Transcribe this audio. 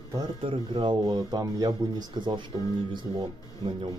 Тартар играл, там я бы не сказал, что мне везло на нем.